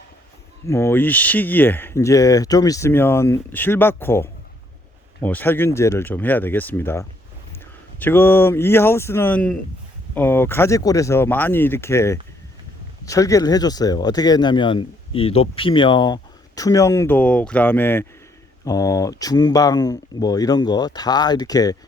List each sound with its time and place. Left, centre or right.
0.7 s speech: centre